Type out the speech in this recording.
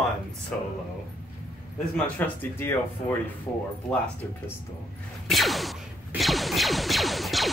Solo. This is my trusty DL44 blaster pistol.